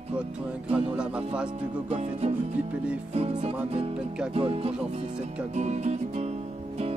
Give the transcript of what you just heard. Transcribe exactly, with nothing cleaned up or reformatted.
Cote ou un granola, ma face de gogol fait trop flipper les foules, mais ça me ramène plein de cagoles quand j'enfile cette cagoule.